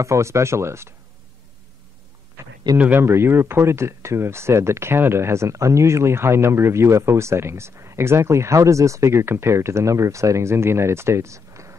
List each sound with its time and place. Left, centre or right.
0.0 s speech: right
2.4 s a sound: right
2.8 s speech: right